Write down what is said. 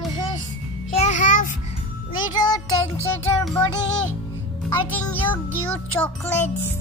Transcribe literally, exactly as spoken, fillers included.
His, he have little tentacle body. I think you give chocolates.